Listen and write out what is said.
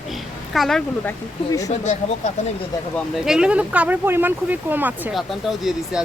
কালারগুলো দেখেন, খুবই সুন্দর। এবার দেখাবো কাতানের ভিতরে দেখাবো আমরা। এগুলো কিন্তু কাপড়ের পরিমাণ খুবই কম আছে। কাতানটাও দিয়ে দিছি।